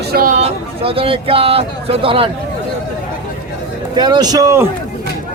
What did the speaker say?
14 14 1300।